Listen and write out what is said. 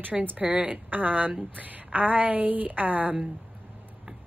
Transparent. I